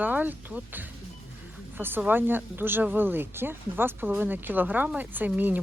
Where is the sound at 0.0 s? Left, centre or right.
Centre.